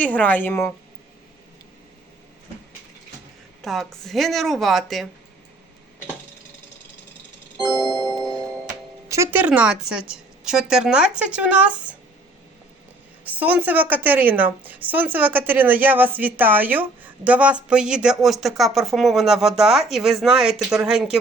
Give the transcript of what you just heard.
Граємо. Так, згенерувати. 14. 14 у нас Сонцева Катерина. Сонцева Катерина, я вас вітаю. До вас поїде ось така парфумована вода, і ви знаєте, дорогенькі.